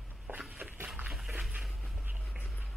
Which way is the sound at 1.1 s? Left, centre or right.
Centre.